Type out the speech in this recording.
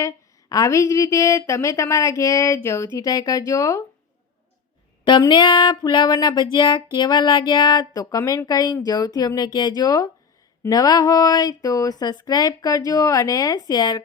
આવી જ રીતે તમે તમારા ઘેર જરૂરથી ટ્રાય કરજો. તમને આ ફુલાવરના ભજીયા કેવા લાગ્યા તો કમેન્ટ કરીને જરૂરથી અમને કહેજો. નવા હોય તો સબસ્ક્રાઈબ કરજો અને શેર.